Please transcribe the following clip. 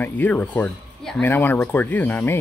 You to record. Yeah, I mean, I want to record you, not me.